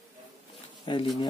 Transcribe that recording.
Linea.